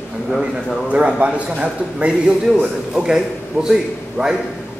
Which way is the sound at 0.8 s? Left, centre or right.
Right.